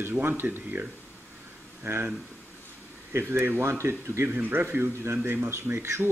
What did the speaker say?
Is wanted here, and if they wanted to give him refuge, then they must make sure.